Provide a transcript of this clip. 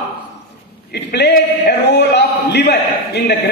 It plays a role of lever in the.